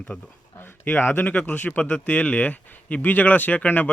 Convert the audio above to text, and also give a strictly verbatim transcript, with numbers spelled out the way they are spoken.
ಅಂಥದ್ದು. ಈಗ ಆಧುನಿಕ ಕೃಷಿ ಪದ್ಧತಿಯಲ್ಲಿ ಈ ಬೀಜಗಳ ಶೇಖರಣೆ ಬಗ್ಗೆ.